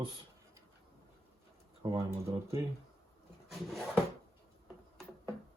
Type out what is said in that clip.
Ховаємо дроти.